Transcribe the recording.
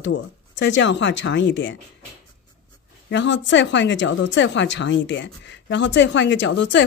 度，再这样画长一点，然后再换一个角度，再画长一点，然后再换一个角度，再。